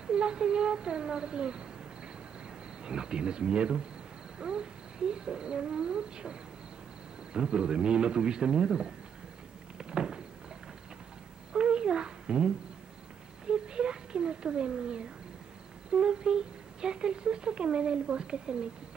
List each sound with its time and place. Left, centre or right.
0.0 s speech: right
2.8 s speech: right
7.3 s speech: right
9.8 s a sound: right
11.5 s a sound: right
15.9 s speech: right